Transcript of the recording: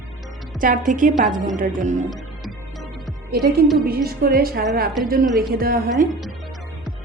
4 থেকে 5 ঘন্টার জন্য। এটা কিন্তু বিশেষ করে সারা রাতের জন্য রেখে দেওয়া হয়।